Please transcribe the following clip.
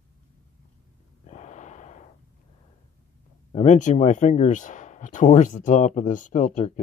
I'm inching my fingers towards the top of this filter.